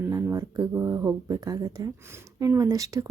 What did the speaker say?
ನಾನು ವರ್ಕಿಗೆ ಹೋಗಬೇಕಾಗತ್ತೆ. ಆ್ಯಂಡ್ ಒಂದಷ್ಟು.